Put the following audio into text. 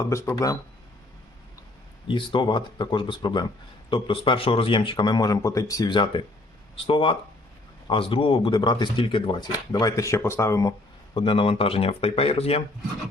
Без проблем. І 100 Вт також без проблем. Тобто з першого роз'ємчика ми можемо по Type-C взяти 100 Вт, а з другого буде брати тільки 20. Давайте ще поставимо одне навантаження в Type-A роз'єм.